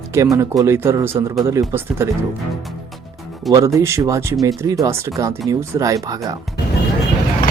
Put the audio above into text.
ಕೆಮ್ಮನಕೋಲು ಇತರರು ಸಂದರ್ಭದಲ್ಲಿ ಉಪಸ್ಥಿತರಿದ್ದರು. ವರದಿ ಶಿವಾಜಿ ಮೇತ್ರಿ, ರಾಷ್ಟ್ರಕ್ರಾಂತಿ ನ್ಯೂಸ್, ರಾಯಭಾಗ.